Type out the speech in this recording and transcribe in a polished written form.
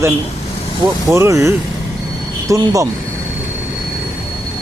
பொருள் துன்பம்.